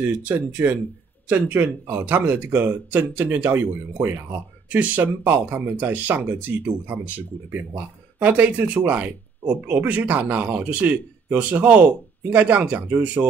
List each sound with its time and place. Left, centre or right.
0.1 s speech: right
1.3 s speech: right
3.4 s speech: right
4.6 s speech: right
8.2 s speech: right
10.6 s speech: right